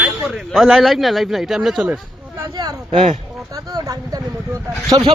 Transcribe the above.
ও live না, live না, এটা এমনি চলে। হ্যাঁ, সব।